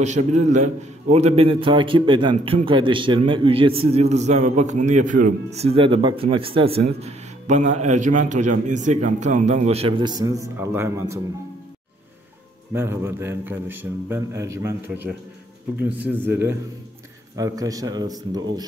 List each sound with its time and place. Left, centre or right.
0.0 s a man's voice: right; by 11.1 s centre
12.7 s a man's voice: centre
17.4 s a man's voice: centre